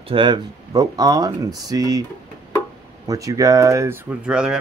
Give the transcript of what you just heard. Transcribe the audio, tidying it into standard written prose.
to have vote on and see what you guys would rather have.